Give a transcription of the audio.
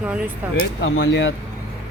Ali Usta. Evet, ameliyat.